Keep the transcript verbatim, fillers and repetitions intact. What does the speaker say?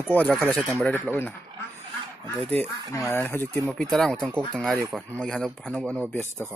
ꯀꯣꯛꯑꯗ꯭ꯔꯥ ꯈꯜꯂꯦ ꯁꯦꯞꯇꯦꯝꯕꯔꯗ ꯄꯨꯂꯞ ꯑꯣꯏꯅ꯫ ꯑꯗꯩꯗꯤ ꯅꯨꯡꯉꯥꯏꯔꯅꯤ꯫ ꯍꯧꯖꯤꯛꯇꯤ ꯃꯄꯤ ꯇꯔꯥꯃꯨꯛꯇꯪ ꯀꯣꯛꯇ ꯉꯥꯏꯔꯤꯀꯣ, ꯃꯣꯏꯒꯤ ꯍꯟꯗꯛ ꯑꯅꯧ ꯑꯅꯧꯕ ꯕꯦꯁꯇꯀꯣ꯫